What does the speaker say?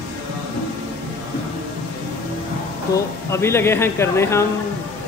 तो अभी लगे हैं करने हम।